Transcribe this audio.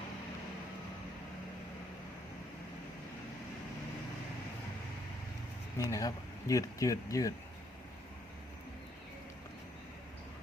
นี่นะครับ ยืดยืดยืด